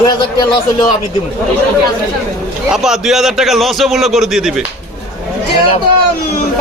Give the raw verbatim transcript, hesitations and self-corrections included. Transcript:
দুই হাজার টাকা লস হলেও আমি দিব। আপা, দুই হাজার টাকা লসও বললে গরু দিয়ে দিবে। যেহেতু।